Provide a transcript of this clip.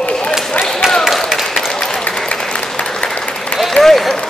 Okay.